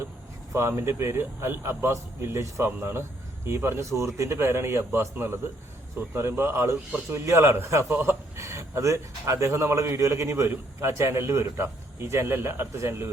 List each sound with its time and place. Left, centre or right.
0.5 s speech: right